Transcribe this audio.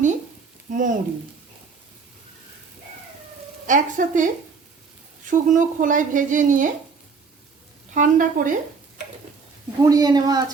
মৌরি একসাথে শুকনো খোলায় ভেজে নিয়ে ঠান্ডা করে গুঁড়িয়ে নেওয়া আছে।